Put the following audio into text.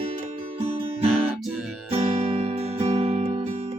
นะเธอ